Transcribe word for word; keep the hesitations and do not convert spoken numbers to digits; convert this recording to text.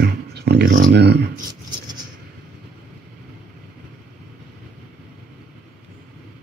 Just want to get around that.